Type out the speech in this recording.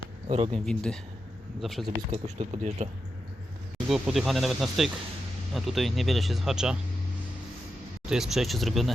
Rogiem windy zawsze za blisko jakoś tutaj podjeżdża. Było podjechane nawet na styk, a tutaj niewiele się zahacza. To jest przejście zrobione.